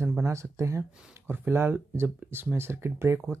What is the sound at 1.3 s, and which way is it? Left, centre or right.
Speech, right.